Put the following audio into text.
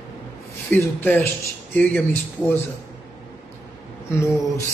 Fiz o teste, eu e a minha esposa, no